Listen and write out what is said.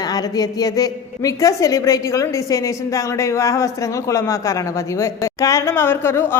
ആരതി എത്തിയത്. മിക്ക സെലിബ്രിറ്റികളും ഡിസൈനേഴ്സും തങ്ങളുടെ വിവാഹ വസ്ത്രങ്ങൾ കുളമാക്കാറാണ് പതിവ്. കാരണം അവർക്കൊരു